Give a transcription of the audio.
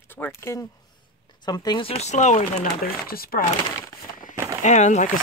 It's working. Some things are slower than others to sprout. And like I